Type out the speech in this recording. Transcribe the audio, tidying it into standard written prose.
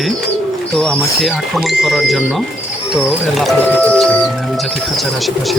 তো আমাকে আক্রমণ করার জন্য তো লাফালাফি করছে, মানে আমি যাতে খাঁচার আশেপাশে।